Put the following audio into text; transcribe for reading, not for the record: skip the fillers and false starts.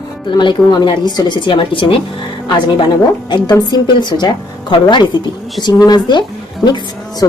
আসসালামু আলাইকুম, আমি নার্গিস চলে এসেছি আমার কিচেনে। আজ আমি বানাবো একদম সিম্পল সোজা ঘরোয়া রেসিপি, তো চিংড়ি মাছ দিয়ে মিক্স।